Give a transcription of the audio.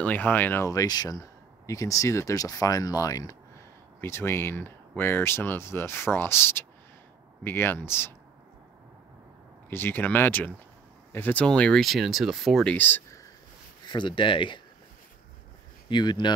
High in elevation, you can see that there's a fine line between where some of the frost begins. Because you can imagine, if it's only reaching into the 40s for the day, you would know.